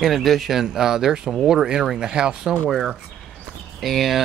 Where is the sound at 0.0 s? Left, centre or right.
Centre.